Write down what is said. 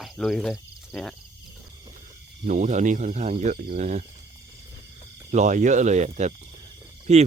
ลุยเลยเนี่ย หนูแถวนี้ค่อนข้างเยอะอยู่นะ รอยเยอะเลยอะแต่ พี่